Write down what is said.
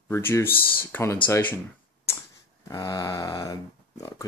reduce condensation. Because